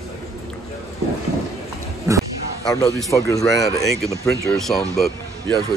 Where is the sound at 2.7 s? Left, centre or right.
Centre.